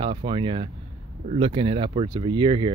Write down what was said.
California, looking at upwards of a year here.